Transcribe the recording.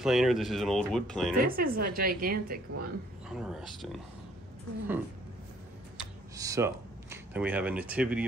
Planer. This is an old wood planer. This is a gigantic one. Interesting. So, then we have a Nativity.